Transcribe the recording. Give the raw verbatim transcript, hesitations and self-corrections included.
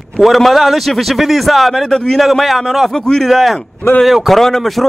War madaxda shifishifidiisa aamene, dadweynaga may aameno afka ku hiridaayan. Madayow, korona mashruuc.